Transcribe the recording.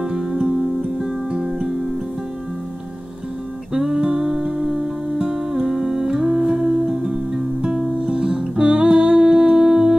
(no speech)